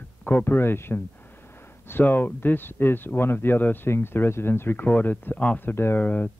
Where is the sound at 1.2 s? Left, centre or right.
Left.